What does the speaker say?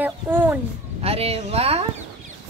ऊन. अरे वा.